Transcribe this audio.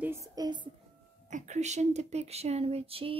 This is a Christian depiction with Jesus.